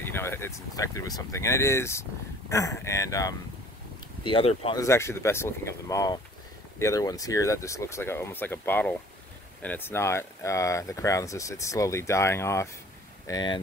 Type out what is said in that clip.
You know, it's infected with something, and it is. And the other palm, this is actually the best looking of them all. The other ones here, that just looks like almost like a bottle, and it's not. The crown's just, it's slowly dying off. And